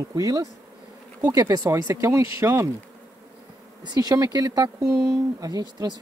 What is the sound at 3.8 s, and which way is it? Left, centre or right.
Speech, right.